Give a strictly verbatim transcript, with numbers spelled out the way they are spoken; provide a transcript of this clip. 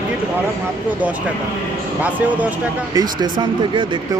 Ticket ভাড়া মাত্র দশ টাকা, বাসেও দশ টাকা। এই স্টেশন থেকে দেখতে।